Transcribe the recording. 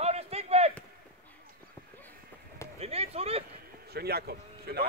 Hau das Ding weg! René, zurück! Schön, Jakob. Schön.